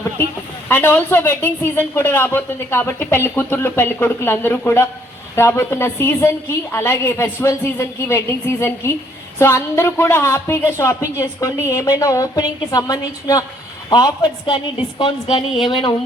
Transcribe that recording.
కాబట్టి and also wedding season కూడా రాబోతుంది కాబట్టి పెళ్లి కూతుర్లు, పెళ్లి కొడుకులు అందరూ కూడా రాబోతున్న సీజన్ కి, అలాగే ఫెస్టివల్ సీజన్ కి, వెడ్డింగ్ సీజన్ కి, సో అందరూ కూడా హ్యాపీగా షాపింగ్ చేసుకోండి. ఏమైనా ఓపెనింగ్ కి సంబంధించిన ఆఫర్స్ కానీ డిస్కౌంట్స్ కానీ ఏమైనా.